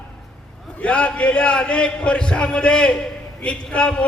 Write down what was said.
या गेल्या अनेक वर्षामध्ये इतका.